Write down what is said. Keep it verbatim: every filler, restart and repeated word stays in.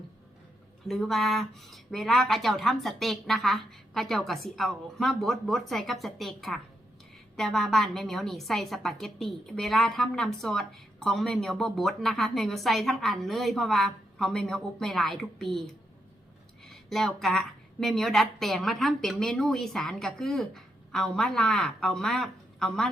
หรือว่าเวลากระเจ้าทำสเต็กนะคะกระเจ้าก็สิเอามาบดบดใส่กับสเต็กค่ะ แต่ว่าบ้านแม่เหมียวนี่ใส่สปาเกตตีเวลาทำน้ำซอสของแม่เหมียวบ่บดนะคะแม่เหมียวใส่ทั้งอันเลยเพราะว่าของแม่เหมียวอบไม่หลายทุกปี แล้วกะแม่เหมียวดัดแปลงมาทำเป็นเมนูอีสานก็คือ เอามาลาบเอามาเอามา